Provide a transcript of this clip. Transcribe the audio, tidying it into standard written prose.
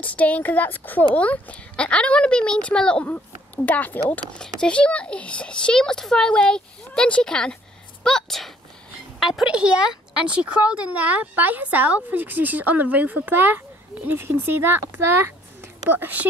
Staying because that's cruel, and I don't want to be mean to my little Garfield. So if she wants to fly away, then she can. But I put it here, and she crawled in there by herself. As you can see, she's on the roof up there. I don't know if you can see that up there. But she